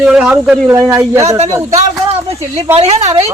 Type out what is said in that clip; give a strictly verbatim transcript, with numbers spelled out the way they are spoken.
વળી સારું કર્યું લઈને આવી ગયા. તમે ઉતાર કરો, આપણે છેલ્લી પાળી હે ને.